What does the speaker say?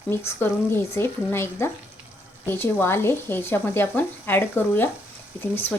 Mix करून घ्यायचं आहे पुन्हा एकदा. हे जे वाल आहे ह्याच्यामध्ये आपण ॲड करूया. इथे मी स्वच्छ.